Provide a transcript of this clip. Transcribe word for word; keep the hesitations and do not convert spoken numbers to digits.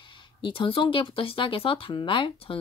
이 전송계부터 시작해서 단말, 전